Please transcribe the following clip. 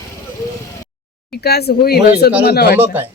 विकास होईल असं तुम्हाला कारण धमक वाटतं? आहे.